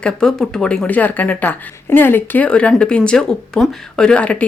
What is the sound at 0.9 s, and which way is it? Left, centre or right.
Speech, left.